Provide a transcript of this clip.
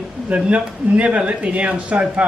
They've never let me down so far.